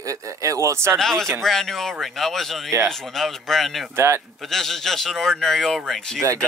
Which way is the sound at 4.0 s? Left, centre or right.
Right.